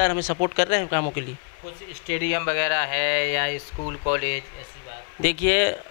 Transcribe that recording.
हमें सपोर्ट कर रहे हैं कामों के लिए। कुछ स्टेडियम वगैरह है या स्कूल कॉलेज ऐसी बात? देखिए,